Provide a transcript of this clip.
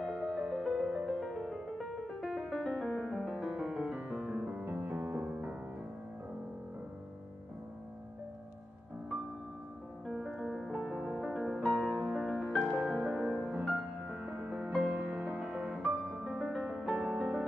(no speech)